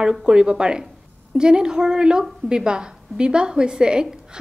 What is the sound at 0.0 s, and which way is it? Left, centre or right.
A woman's voice, centre.